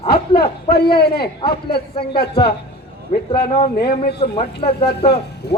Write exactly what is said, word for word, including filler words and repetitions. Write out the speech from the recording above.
आपल्या पर्यायाने आपल्या संघाचा. मित्रांनो, नेहमीच म्हटलं जातं.